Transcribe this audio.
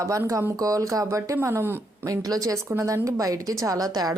లాభానికి అమ్ముకోవాలి కాబట్టి మనం ఇంట్లో చేసుకున్న దానికి బయటికి చాలా తేడా.